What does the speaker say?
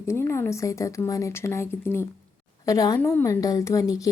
ನಾನು ಸಹಿತ ತುಂಬಾ ಚೆನ್ನಾಗಿದ್ದೀನಿ. ರಾನು ಮಂಡಲ್ ಧ್ವನಿಗೆ.